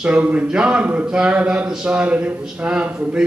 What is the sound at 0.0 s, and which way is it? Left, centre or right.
A man's voice, centre.